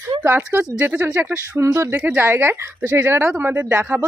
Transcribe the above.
তো আজকেও যেতে চলেছে একটা সুন্দর দেখে জায়গায়, তো সেই জায়গাটাও তোমাদের দেখাবো।